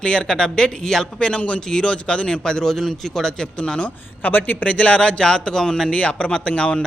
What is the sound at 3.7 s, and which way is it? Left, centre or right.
Speech, left.